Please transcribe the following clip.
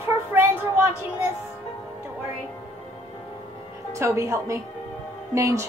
Her friends are watching this, don't worry. Toby, help me. Mange.